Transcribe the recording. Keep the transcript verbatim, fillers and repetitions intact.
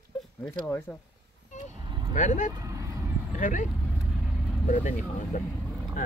وایسا وایسا. مردمت؟ خبره؟ برادنی خواهم.